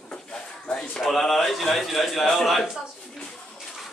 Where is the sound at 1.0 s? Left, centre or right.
Centre.